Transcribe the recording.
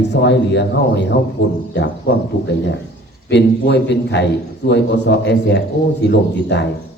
ซอยเหลือเฮาให้เฮาพ้นจากความทุกข์ได้ยาก เป็นป่วยเป็นไข้ ซ่วยอซอแอแซะ โอ้ สิล้มสิตาย